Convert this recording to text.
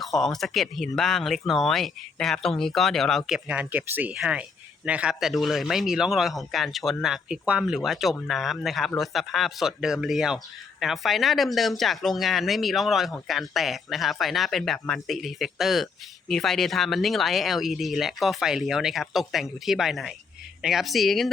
ของสะเก็ดหินบ้างเล็กน้อยนะครับ ตรงนี้ก็เดี๋ยวเราเก็บงานเก็บสีให้นะครับ แต่ดูเลยไม่มีร่องรอยของการชนหนักพลิกคว่ำหรือว่าจมน้ำนะครับรถสภาพสดเดิมเรียวนะครับไฟหน้าเดิมๆจากโรงงานไม่มีร่องรอยของการแตกนะครับไฟหน้าเป็นแบบ multi-reflector มีไฟ daytime running light LED และก็ไฟเลี้ยวนะครับ ตกแต่งอยู่ที่ภายในนะครับสี